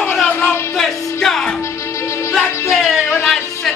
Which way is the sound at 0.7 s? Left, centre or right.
Centre.